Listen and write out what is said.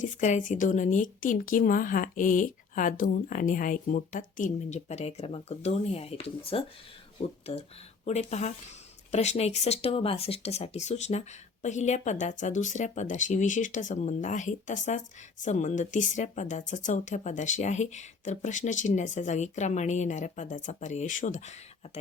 करायची 2 आणि 1 3, किंवा हा 1, हा 2 आणि हा एक मोठा 3, म्हणजे पर्याय क्रमांक 2 हे आहे तुमचं उत्तर. पुढे पहा, प्रश्न 61 व 62साठी सूचना. पहिल्या पदाचा दुसऱ्या पदाशी विशिष्ट संबंध आहे, तसाच संबंध तिसऱ्या पदाचा चौथ्या पदाशी आहे. तर प्रश्नचिन्हाच्या जागी क्रमाने येणाऱ्या पदाचा पर्याय शोधा. आता.